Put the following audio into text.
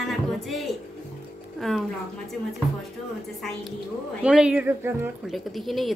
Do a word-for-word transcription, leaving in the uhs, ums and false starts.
नानाको चाहिँ भ्लगमा चाहिँ म चाहिँ फर्स्ट हो, म चाहिँ साइली हो है। मलाई युट्युब च्यानल खोलेकोदेखि नै।